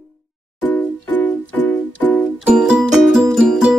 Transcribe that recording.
(no speech)